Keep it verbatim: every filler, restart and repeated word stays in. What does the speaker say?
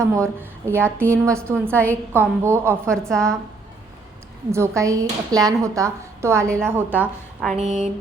समोर या तीन वस्तूंचा एक कॉम्बो ऑफरचा जो काही प्लॅन होता तो आलेला होता आणि.